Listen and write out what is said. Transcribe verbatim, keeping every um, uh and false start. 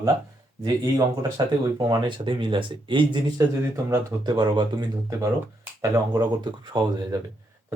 যে এই অঙ্কটার সাথে ওই প্রমাণের সাথে মিল আছে। এই জিনিসটা যদি তোমরা ধরতে পারো বা তুমি ধরতে পারো, তাহলে অঙ্কটা করতে খুব সহজ হয়ে যাবে। তো।